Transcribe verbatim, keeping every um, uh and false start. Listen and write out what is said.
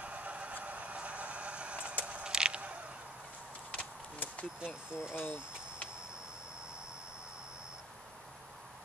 That's two point four oh.